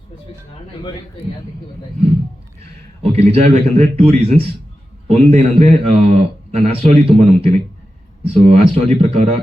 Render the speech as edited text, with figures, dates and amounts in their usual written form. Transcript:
Specific ಕಾರಣ ಇದೆಯಾ ಅಥವಾ ಯಾತಕ್ಕೆ ಬದಲಾಯಿಸ್ತೀವಿ? ಓಕೆ, ನಿಜ ಹೇಳ್ಬೇಕಂದ್ರೆ ಟೂ ರೀಸನ್ಸ್. ಒಂದೇನಂದ್ರೆ, ನಾನು ಆಸ್ಟ್ರಾಲಜಿ ತುಂಬ ನಂಬ್ತೀನಿ. ಸೊ ಆಸ್ಟ್ರಾಲಜಿ ಪ್ರಕಾರ.